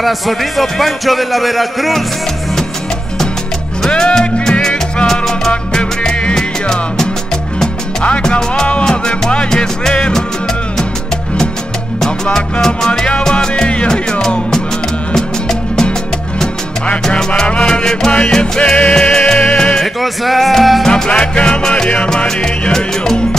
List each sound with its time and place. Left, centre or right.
0.0 s a man's voice: centre
3.9 s music: centre
5.0 s salsa music: centre
5.7 s music: left
8.3 s speech: centre
8.8 s music: centre
12.6 s music: centre
17.5 s music: left
18.6 s music: left
19.8 s a man's voice: centre
20.8 s music: left
22.4 s music: centre